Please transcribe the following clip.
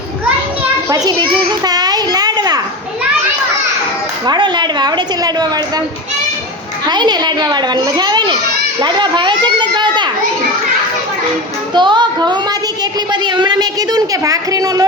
પછી બીજું શું થાય? લાડવા વાળો. લાડવા આવડે છે? લાડવા વાળતા થાય ને? લાડવા વાળવાની મજા આવે ને? લાડવા ભાવે છે કે નથી ભાવતા? તો ઘઉંમાંથી કેટલી બધી, હમણાં મેં કીધું ને કે ભાખરીનો લોટ.